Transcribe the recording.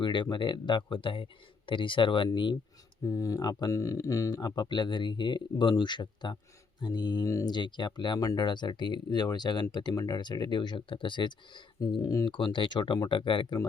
व्हिडिओमध्ये दाखवत आहे. तरी सर्वांनी आपण आपापल्या घरी हे बनवू शकता आणि जे की आपल्या मंडळासाठी, जवळच्या गणपती मंडळासाठी देऊ शकता. तसेच कोणताही छोटा मोठा कार्यक्रम.